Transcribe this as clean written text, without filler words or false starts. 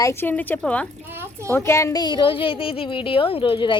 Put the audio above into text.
Like చేయండి చెప్పవా? Okay అండి, ఈరోజు అయితే ఇది వీడియో. ఈరోజు.